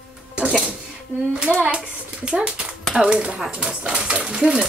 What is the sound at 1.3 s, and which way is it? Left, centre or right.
Speech, centre.